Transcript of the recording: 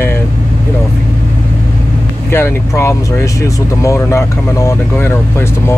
And you know, if you got any problems or issues with the motor not coming on, then go ahead and replace the motor.